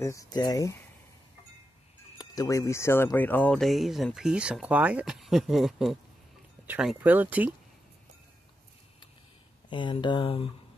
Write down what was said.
This day, the way we celebrate all days in peace and quiet, tranquility, and